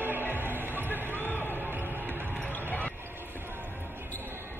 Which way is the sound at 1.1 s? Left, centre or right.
Left.